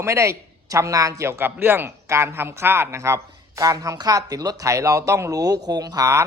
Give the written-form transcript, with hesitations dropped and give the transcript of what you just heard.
ไม่ได้ชำนาญเกี่ยวกับเรื่องการทำคาดนะครับ การทำคาดติดรถไถเราต้องรู้โครงผาน